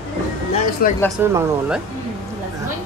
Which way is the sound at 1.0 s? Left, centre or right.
Centre.